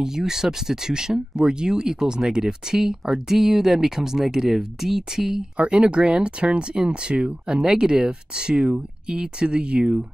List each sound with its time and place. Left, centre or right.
0.0 s speech: centre
5.7 s speech: right